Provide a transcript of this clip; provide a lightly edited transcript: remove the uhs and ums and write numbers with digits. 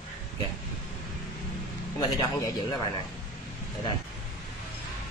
Ok, chúng ta sẽ cho khán giả giữ lại bài này để đây.